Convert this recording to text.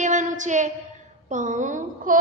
દેવાનું છે. પંખો.